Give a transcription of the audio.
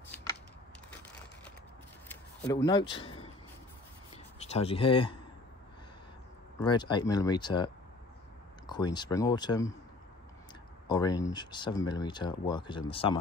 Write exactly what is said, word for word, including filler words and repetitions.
A little note which tells you here, red eight millimeter queen spring autumn, orange seven millimeter workers in the summer.